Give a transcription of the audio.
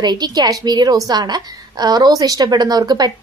Variety Kashmiri rose ആണ്. Rose ഇഷ്ടപ്പെടുന്നവർക്ക്.